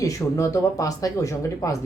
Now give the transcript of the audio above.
0 অথবা 5 থাকে ওই সংখ্যাটি 5 দিয়ে।